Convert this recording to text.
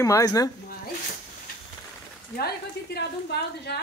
Mais, né? Mais. E olha que eu tinha tirado um balde já.